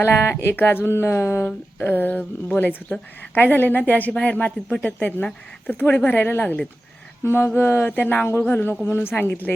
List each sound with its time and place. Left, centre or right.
0.0 s speech: left
1.5 s speech: left